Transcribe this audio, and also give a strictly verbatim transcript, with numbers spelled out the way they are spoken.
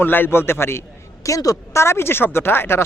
লাইল বলতে পারি। কিন্তু তারাবি যে শব্দটা, এটা।